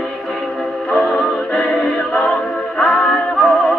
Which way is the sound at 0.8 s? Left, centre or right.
Centre.